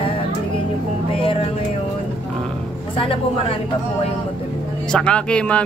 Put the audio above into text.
Binigay niyo pong pera ngayon. Sana po marami pa po kayong matulungan. Saka kay Ma'am.